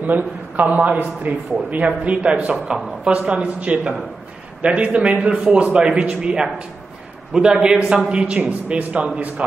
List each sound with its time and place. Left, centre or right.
0.0 s a man's voice: right
2.5 s a woman's voice: centre
3.0 s a man's voice: centre